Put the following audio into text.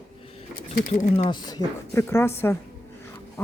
Тут у нас як прикраса.